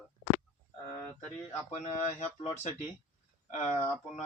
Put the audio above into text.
तरी आपण ह्या प्लॉटसाठी आपण.